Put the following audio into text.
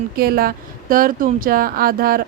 केला तर तुमच्या आधार.